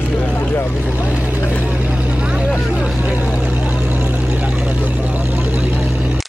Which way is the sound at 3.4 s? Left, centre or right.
Right.